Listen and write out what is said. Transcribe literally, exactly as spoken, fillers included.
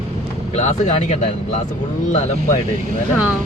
Glass കാണിക്കണ്ടായിരുന്നു, glass full അലമ്പായിട്ടിരിക്കുന്നത് അല്ലേ? ആ.